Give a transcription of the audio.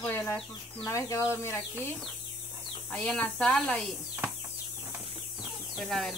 Pues una vez quedó a dormir aquí, ahí en la sala y pues la verdad.